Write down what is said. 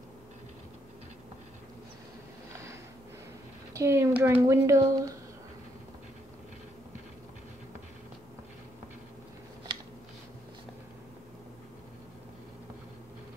Okay, I'm drawing windows.